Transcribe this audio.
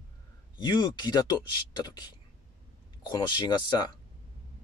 勇気だと知ったとき。この詩がさ。